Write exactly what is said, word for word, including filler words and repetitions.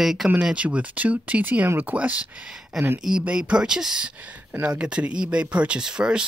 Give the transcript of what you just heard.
Coming at you with two T T M requests and an eBay purchase. And I'll get to the eBay purchase first.